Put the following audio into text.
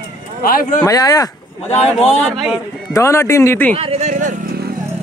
मजा आया? मजा आया बहुत। दोनों टीम जीती।